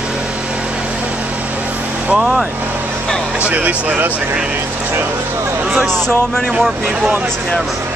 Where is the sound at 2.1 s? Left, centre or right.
Centre.